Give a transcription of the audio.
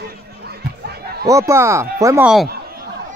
Opa, foi mal.